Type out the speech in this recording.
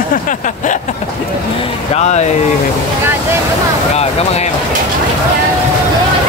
Rồi. Rồi, cảm ơn em.